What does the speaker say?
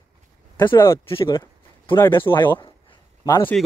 테슬라 주식을 분할 매수하여 많은 수익을.